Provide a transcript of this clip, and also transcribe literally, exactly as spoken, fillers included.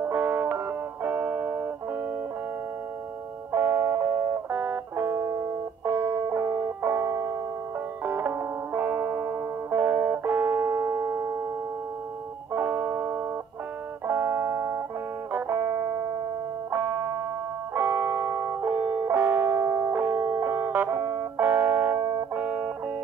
(no speech)